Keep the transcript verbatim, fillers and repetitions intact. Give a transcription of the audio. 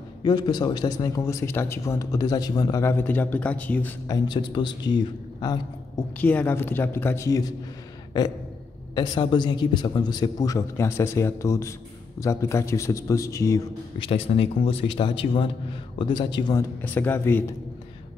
E hoje, pessoal, eu estou ensinando como você está ativando ou desativando a gaveta de aplicativos aí no seu dispositivo. Ah, o que é a gaveta de aplicativos? É essa abazinha aqui, pessoal, quando você puxa, ó, que tem acesso aí a todos os aplicativos do seu dispositivo. Eu estou ensinando aí como você está ativando ou desativando essa gaveta.